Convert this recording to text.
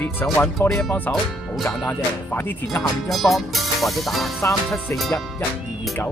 想揾 Poly 幫手，好簡單啫，快啲填一下面張 form，或者打37411229。